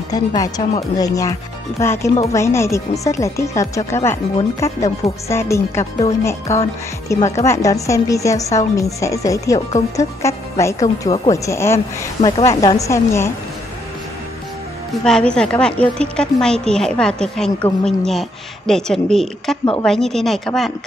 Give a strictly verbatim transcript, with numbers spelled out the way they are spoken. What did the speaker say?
Thân và cho mọi người nhà. Và cái mẫu váy này thì cũng rất là thích hợp cho các bạn muốn cắt đồng phục gia đình, cặp đôi mẹ con. Thì mời các bạn đón xem video sau, mình sẽ giới thiệu công thức cắt váy công chúa của trẻ em. Mời các bạn đón xem nhé. Và bây giờ các bạn yêu thích cắt may thì hãy vào thực hành cùng mình nhé. Để chuẩn bị cắt mẫu váy như thế này, các bạn.